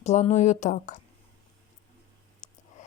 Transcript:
Планую так.